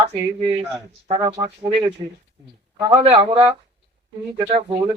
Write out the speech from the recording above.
থাকে যে সারা মাঠ পড়ে গেছে, তাহলে আমরা তুমি যেটা বলে।